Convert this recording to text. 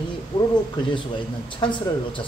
우르르 걸릴 수가 있는 찬스를 놓쳤습니다.